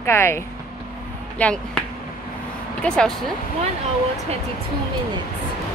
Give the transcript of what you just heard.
大概一个小时。 1 hour 22 minutes.